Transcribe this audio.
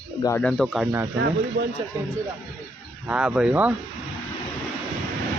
Garden તો કાઢ નાખ્યું ને. બધું બંધ છે, કેન્સલ. હા ભાઈ, હો.